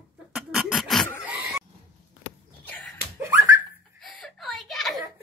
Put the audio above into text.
Oh my God.